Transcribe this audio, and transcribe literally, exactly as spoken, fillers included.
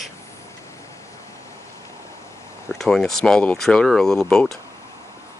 They're towing a small little trailer or a little boat.